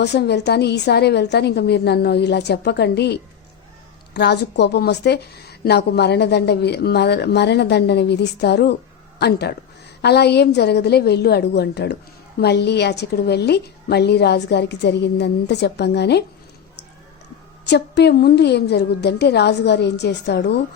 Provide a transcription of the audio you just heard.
కోసం వెళ్తాను, ఈసారే వెళ్తాను, ఇంకా మీరు నన్ను ఇలా చెప్పకండి, రాజుకు కోపం వస్తే నాకు మరణదండన విధిస్తారు అంటాడు. అలా ఏం జరగదులే, వెళ్ళు అడుగు అంటాడు. మళ్ళీ యాచకుడు వెళ్ళి మళ్ళీ రాజుగారికి జరిగిందంతా చెప్పంగానే, చెప్పే ముందు ఏం జరుగుద్దంటే రాజుగారు ఏం చేస్తాడు?